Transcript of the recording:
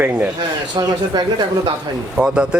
Pregnant. হ্যাঁ, 6 মাসের pregnant, এখনো দাঁত হয়নি। অদাঁতে।